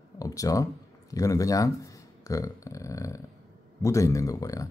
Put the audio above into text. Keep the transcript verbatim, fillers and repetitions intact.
없죠. 이거는 그냥 그 에, 묻어 있는 거고요.